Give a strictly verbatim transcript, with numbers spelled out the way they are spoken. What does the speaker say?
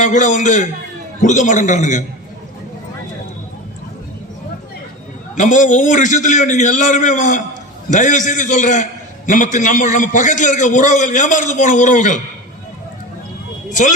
கூட வந்து கொடுக்க மாட்டேன்றானுங்க. நம்ம ஒவ்வொரு விஷயத்திலையும் நீங்க எல்லாருமே வா- தயவு செய்து சொல்றேன், நம்ம நம்ம நம்ம பக்கத்துல இருக்க உறவுகள், ஏமாந்து போன உறவுகள். சொல்லி.